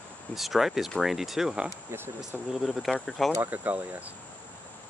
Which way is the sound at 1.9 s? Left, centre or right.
Right.